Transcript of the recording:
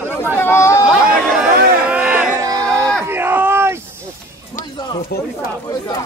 よし。